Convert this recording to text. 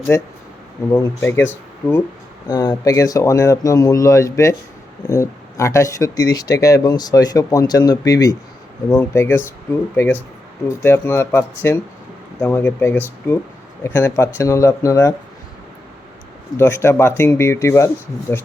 এবং package 2, package ওয়ানের আপনার মূল্য আসবে 2830 টাকা এবং 655 পিভি। এবং প্যাকেজ টুতে আপনারা পাচ্ছেন, এটা আমাকে প্যাকেজ 2, এখানে পাচ্ছেন হলো আপনারা 10টা বাথিং বিউটি বার, 10।